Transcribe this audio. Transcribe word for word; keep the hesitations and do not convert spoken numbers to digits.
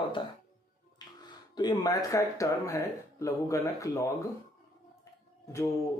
होता है? तो ये मैथ का एक टर्म है लघुगणक लॉग, जो।